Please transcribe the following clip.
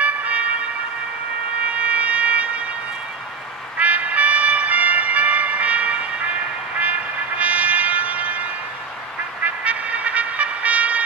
(no speech)